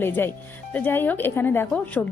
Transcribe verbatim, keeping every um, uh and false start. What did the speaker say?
যাই। তো যাই হোক, এখানে দেখো সবজি।